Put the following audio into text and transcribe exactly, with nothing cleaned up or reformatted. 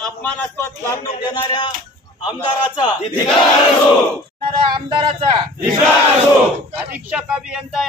अपमानास्पद वागणूक देणाऱ्या आमदाराचा आमदाराचा अधीक्षक अभियंता.